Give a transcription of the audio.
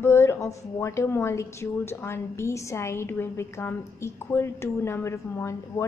Of water molecules on B side will become equal to number of water